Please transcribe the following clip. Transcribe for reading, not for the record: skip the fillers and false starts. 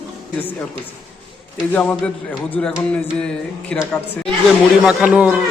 এই যে আমাদের হুজুর এখন এই যে ক্ষীরা কাটছে, এই যে মুড়ি মাখানোর।